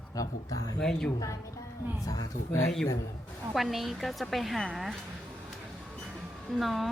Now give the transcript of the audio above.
เราผูกตาย เพื่อให้อยู่ ตายไม่ได้ สาธุ เพื่อให้อยู่ วันนี้ก็จะไปหาน้อง